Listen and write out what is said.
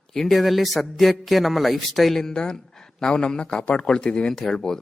ಇಂಡಿಯಾದಲ್ಲಿ ಸದ್ಯಕ್ಕೆ ನಮ್ಮ ಲೈಫ್ ಸ್ಟೈಲ್ ಇಂದ ನಾವು ನಮ್ಮನ್ನ ಕಾಪಾಡ್ಕೊಳ್ತಿದೀವಿ ಅಂತ ಹೇಳ್ಬೋದು.